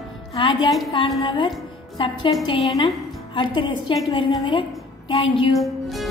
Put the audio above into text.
ആദ്യമായിട്ട് കാണുന്നവർ സബ്സ്ക്രൈബ് ചെയ്യണം. അടുത്ത റെസിപ്പിയായിട്ട് വരുന്നവരെ thank you.